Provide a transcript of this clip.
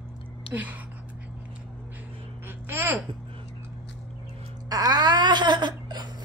Ah.